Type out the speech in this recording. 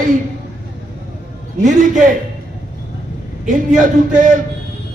এই নিরিখে ইন্ডিয়া জোটের।